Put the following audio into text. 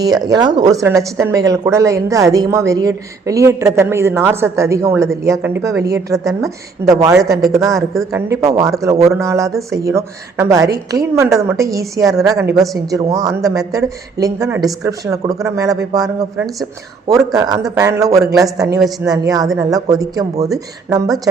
ஏதாவது ஒரு சில நச்சுத்தன்மைகள் குடலை இருந்து அதிகமாக வெளியேற்ற தன்மை, இது நார் சத்து அதிகம் உள்ளது இல்லையா, கண்டிப்பாக வெளியேற்ற தன்மை இந்த வாழைத்தண்டுக்கு தான் இருக்குது. கண்டிப்பாக வாரத்தில் ஒரு நாளாவது செய்யணும். நம்ம க்ளீன் பண்ணுறது மட்டும் ஈஸியாக இருந்ததா கண்டிப்பாக செஞ்சுருவோம். அந்த மெத்தட் லிங்கை நான் டிஸ்கிரிப்ஷனில் கொடுக்குறேன், மேலே போய் பாருங்கள் ஃப்ரெண்ட்ஸ். அந்த பேனில் ஒரு கிளாஸ் தண்ணி வச்சுருந்தேன் இல்லையா, அது நல்லா கொதிக்கும் போது நம்ம